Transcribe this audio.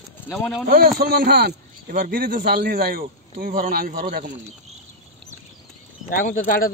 নামো নামো। ওই সলমান খান, এবার বিড়িতে জাল নিয়ে যাইও, তুমি পারো না আমি পারো, দেখো মনি। এখন তো জালটা।